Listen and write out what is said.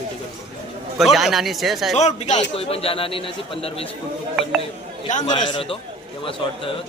કોઈ જાનહાની છે સાહેબ? નહીં, કોઈ પણ જાનહાની નથી. 15-20 ફૂટ ઉપરની એક વાયર હતો, તેમાં શોર્ટ થયો.